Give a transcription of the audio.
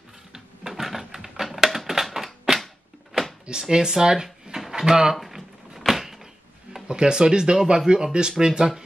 It's inside now. Okay, so this is the overview of this printer.